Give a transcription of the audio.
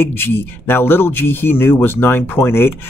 G. Now, little g he knew was 9.8.